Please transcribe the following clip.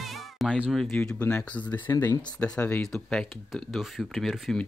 Mais um review de bonecos dos Descendentes, dessa vez do pack do primeiro filme.